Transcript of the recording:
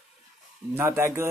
Not that good.